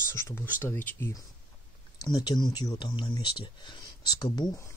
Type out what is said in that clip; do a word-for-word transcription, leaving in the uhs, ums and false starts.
Чтобы вставить и натянуть его там на месте скобу.